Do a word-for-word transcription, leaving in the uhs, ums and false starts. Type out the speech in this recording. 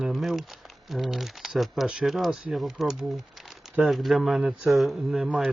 Не мив. Це перший раз я попробував. Так, для мене це не має.